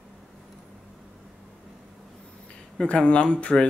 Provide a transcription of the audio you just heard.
You can long press.